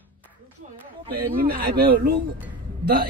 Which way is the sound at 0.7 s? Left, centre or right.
Right.